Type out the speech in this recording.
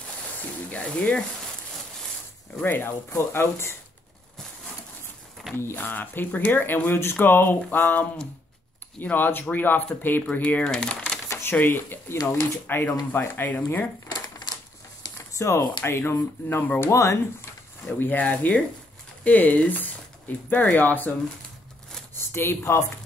Let's see what we got here. All right, I will pull out the paper here, and we'll just go, you know, I'll just read off the paper here and show you, you know, each item by item here. So, item number one that we have here is a very awesome Staypuff